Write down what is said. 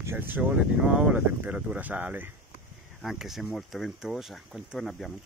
C'è il sole di nuovo, la temperatura sale, anche se molto ventosa. Qua intorno abbiamo